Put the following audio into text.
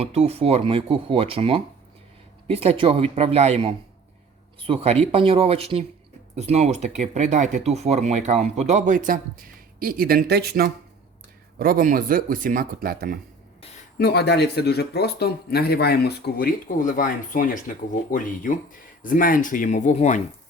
Ту форму, яку хочемо. Після чого відправляємо в сухарі паніровочні. Знову ж таки, придайте ту форму, яка вам подобається. І ідентично робимо з усіма котлетами. Ну, а далі все дуже просто. Нагріваємо сковорідку, вливаємо соняшникову олію, зменшуємо вогонь.